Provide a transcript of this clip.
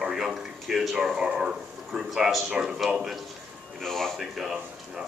Our young kids, our recruit classes, our development. You know, I think.